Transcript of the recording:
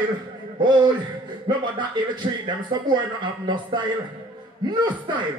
Oh, nobody ill treat them, so boy no have no style. No style.